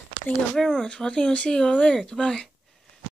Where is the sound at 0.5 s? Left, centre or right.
Centre.